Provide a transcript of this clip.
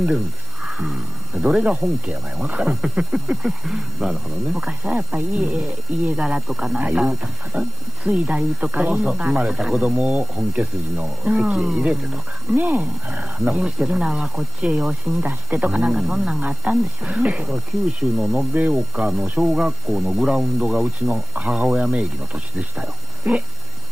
でるんです。どれが本家やないわからん。なるほどね。昔はやっぱり家柄とかなんか継いだりとか。そうそう、生まれた子供を本家筋の籍へ入れてとか。ねえ。次男はこっちへ養子に出してとか、なんかそんなんがあったんでしょうね。だから九州の延岡の小学校のグラウンドがうちの母親名義の土地でしたよ。え。